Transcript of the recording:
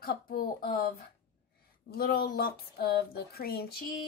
Couple of little lumps of the cream cheese.